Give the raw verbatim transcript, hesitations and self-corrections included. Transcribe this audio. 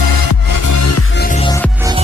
(no speech)